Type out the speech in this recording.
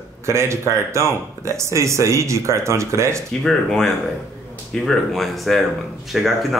Crédito cartão? Deve ser isso aí de cartão de crédito. Que vergonha, velho. Que vergonha, sério, mano. Chegar aqui na